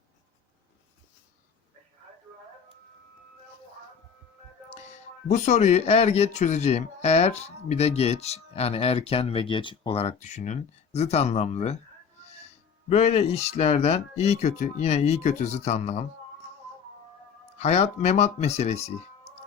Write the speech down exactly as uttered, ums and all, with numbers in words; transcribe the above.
Bu soruyu er geç çözeceğim. Er bir de geç, yani erken ve geç olarak düşünün. Zıt anlamlı. Böyle işlerden iyi kötü, yine iyi kötü zıt anlam. Hayat memat meselesi.